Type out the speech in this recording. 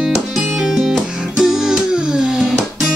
(no speech)